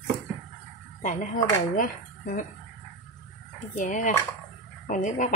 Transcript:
Tại nó hơi bự á. Dẻ ra. Còn nếu các